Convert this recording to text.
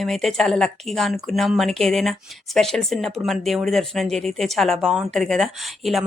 మేమైతే చాలా లక్కీగా అనుకున్నాం. మనకి ఏదైనా స్పెషల్స్ ఉన్నప్పుడు మన దేవుడి దర్శనం జరిగితే చాలా బాగుంటుంది కదా. ఇలా.